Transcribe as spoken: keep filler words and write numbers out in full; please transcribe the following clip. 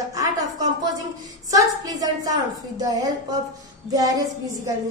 The art of composing such pleasant sounds with the help of various musical.